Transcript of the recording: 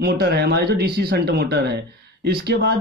Motor है, हमारी जो DC shunt motor है। इसके बाद।